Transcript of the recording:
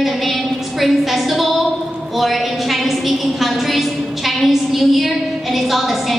The name Spring Festival, or in Chinese-speaking countries, Chinese New Year, and it's all the same.